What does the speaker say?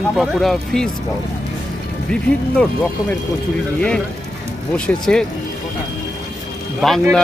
Pakora, fish ball, বিভিন্ন রকমের কচুরি নিয়ে বসেছে বাংলা।